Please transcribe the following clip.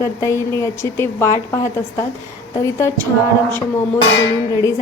करता येईल याची ते वाट पाहत असतात. तर इथं छान असे मोमोज बनवून रेडी.